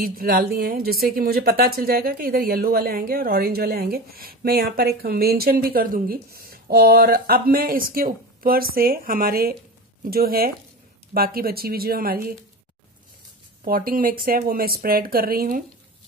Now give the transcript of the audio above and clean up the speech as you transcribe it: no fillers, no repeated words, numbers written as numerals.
बीज डाल दिए हैं, जिससे कि मुझे पता चल जाएगा कि इधर येलो वाले आएंगे और ऑरेंज वाले आएंगे। मैं यहाँ पर एक मेंशन भी कर दूंगी। और अब मैं इसके ऊपर से हमारे जो है बाकी बची हुई जो हमारी पॉटिंग मिक्स है वो मैं स्प्रेड कर रही हूँ।